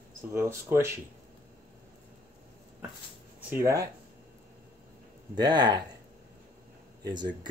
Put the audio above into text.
It's a little squishy. See that? That is a